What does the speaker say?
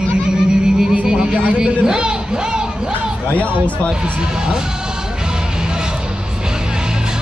So, haben wir alle Bälle weg. Freie Auswahl für Sie da.